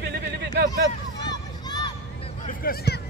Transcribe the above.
Leave it, leave it, leave it. Move, move. Lucas.